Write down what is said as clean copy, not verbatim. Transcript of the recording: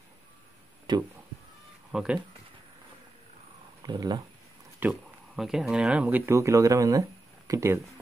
2. Okay, clear അല്ല, 2. Okay, അങ്ങനെയാണ് നമുക്ക് 2 കിലോഗ്രാം എന്ന് കിട്ടിയത്.